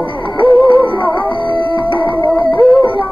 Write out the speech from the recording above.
Burza.